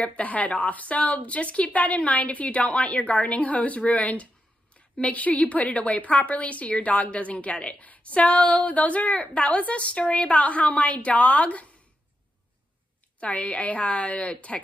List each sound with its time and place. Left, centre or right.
0.0 s a woman's voice: left
13.2 s a woman's voice: left